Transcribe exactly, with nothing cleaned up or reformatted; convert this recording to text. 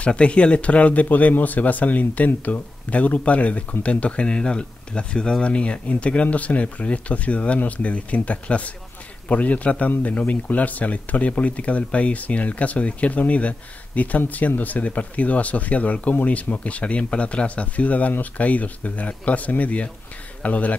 Estrategia electoral de Podemos se basa en el intento de agrupar el descontento general de la ciudadanía integrándose en el proyecto ciudadanos de distintas clases. Por ello tratan de no vincularse a la historia política del país y, en el caso de Izquierda Unida, distanciándose de partidos asociados al comunismo que echarían para atrás a ciudadanos caídos desde la clase media a los de la.